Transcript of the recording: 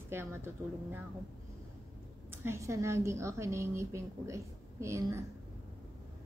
Kaya matutulog na ako. Ay, sana naging okay na yung ngipin ko, guys. Ayan na.